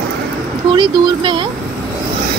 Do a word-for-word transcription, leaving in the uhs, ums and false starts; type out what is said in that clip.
थोड़ी दूर में है।